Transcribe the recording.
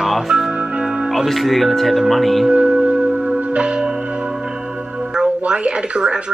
Off. Obviously they're gonna take the money. Why Edgar ever